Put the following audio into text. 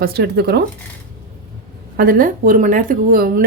First எடுத்துக்கிறோம். அதில் 1 மணி நேரத்துக்கு முன்னாடி.